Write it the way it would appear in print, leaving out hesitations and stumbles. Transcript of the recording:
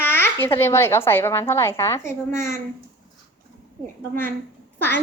กลีเซอรีนบอริกเราใส่ประมาณเท่าไหร่คะ ใส่ประมาณ เนี่ยประมาณฝา